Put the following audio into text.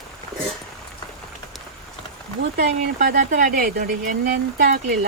ಬೂತಾಯಿ ಮೀನು ಪದಾರ್ಥ ರೆಡಿ ಆಯ್ತು ನೋಡಿ, ಎಣ್ಣೆ ಎಂತ ಹಾಕ್ಲಿಲ್ಲ.